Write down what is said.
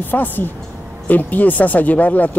Fácil. Empiezas a llevar la